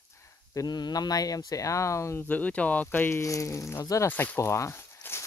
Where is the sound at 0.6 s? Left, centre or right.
Left.